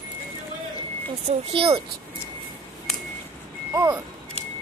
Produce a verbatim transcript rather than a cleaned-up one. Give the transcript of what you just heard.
It's so huge. Oh.